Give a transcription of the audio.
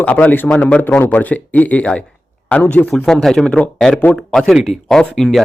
આપણા લિસ્ટમાં નંબર 3 ઉપર છે એએઆઈ. આનું જે ફૂલ ફોર્મ થાય છે મિત્રો, airport authority of India.